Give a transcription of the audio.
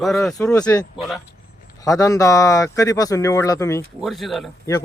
बरं सुरू असे. बोला. हा धंदा कधीपासून निवडला तुम्ही? वर्ष झालं. एक.